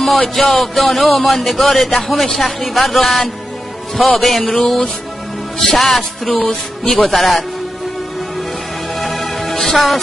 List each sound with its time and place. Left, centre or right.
0.2 s a sound: left
0.6 s a man's voice: centre
4.2 s a man's voice: centre
9.0 s music: centre
9.4 s music: centre